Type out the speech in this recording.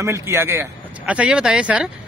शामिल किया गया है। अच्छा, ये बताइए सर,